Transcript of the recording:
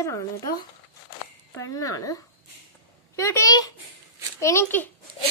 ആണ് കേട്ടോ, പെണ്ണാണ്. ബ്യൂട്ടി എനിക്ക്.